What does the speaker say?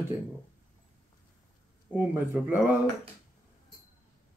Tengo un metro clavado.